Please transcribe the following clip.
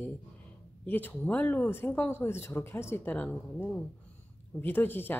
이게 정말로 생방송에서 저렇게 할 수 있다라는 거는 믿어지지.